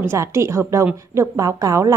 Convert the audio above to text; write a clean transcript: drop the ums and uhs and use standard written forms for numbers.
Giá trị hợp đồng được báo cáo là.